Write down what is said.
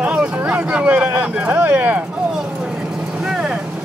That was a real good way to end it. Hell yeah. Holy shit.